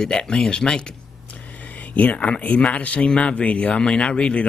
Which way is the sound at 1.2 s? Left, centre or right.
Left.